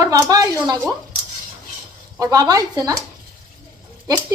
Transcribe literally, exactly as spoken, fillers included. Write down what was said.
ওর বাবা আইলো না গো, ওর বাবা আইছে না? একটি।